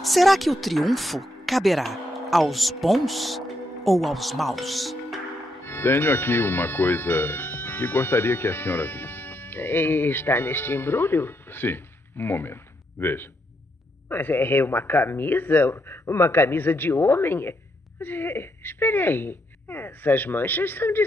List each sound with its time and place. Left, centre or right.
0.0 s speech: centre
5.7 s speech: left